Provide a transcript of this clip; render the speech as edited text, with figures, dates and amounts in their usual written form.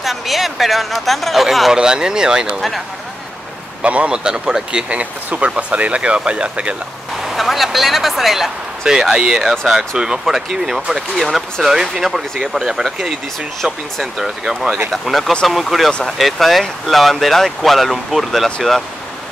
También, pero no tan relajado. En Jordania ni de vaina. Ah, no, en Jordania no. Vamos a montarnos por aquí, en esta super pasarela que va para allá hasta aquel lado. Estamos en la plena pasarela. Sí, ahí, o sea, subimos por aquí, vinimos por aquí y es una pasarela bien fina porque sigue para allá. Pero aquí ahí dice un shopping center, así que vamos a ver qué tal. Una cosa muy curiosa, esta es la bandera de Kuala Lumpur, de la ciudad.